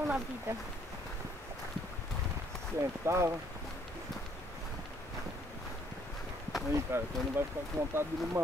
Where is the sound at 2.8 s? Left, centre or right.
Right.